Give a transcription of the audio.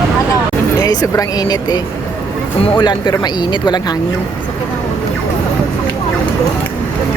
Eh, sobrang init eh. Umuulan pero mainit, walang hangin.